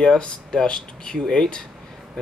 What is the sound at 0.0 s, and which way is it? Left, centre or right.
Speech, left.